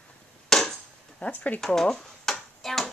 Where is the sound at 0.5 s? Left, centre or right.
Centre.